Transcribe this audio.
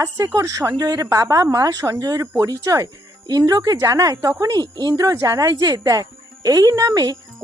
রাজশেখর সঞ্জয়ের বাবা মা সঞ্জয়ের পরিচয় ইন্দ্রকে জানায়, তখনই ইন্দ্র জানায় যে দেখ, এই নামে।